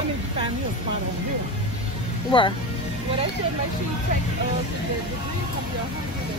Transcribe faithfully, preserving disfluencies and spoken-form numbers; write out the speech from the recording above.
I need to find me a spot over here. Where? Well, they said make sure you take uh, cause the, the drink gonna be a hundred.